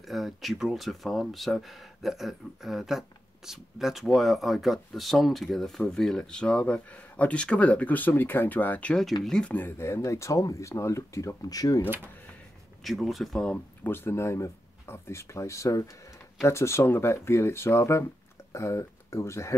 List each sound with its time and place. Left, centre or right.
0.0 s speech: centre
9.5 s speech: left
12.8 s speech: centre
13.8 s speech: left